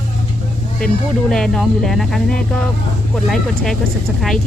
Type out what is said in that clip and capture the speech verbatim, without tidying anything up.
เป็นผู้ดูแลน้องอยู่แล้วนะคะแม่ๆก็กดไลค์กดแชร์กด subscribe.